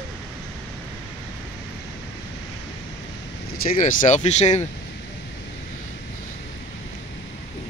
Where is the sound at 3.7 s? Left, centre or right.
Left.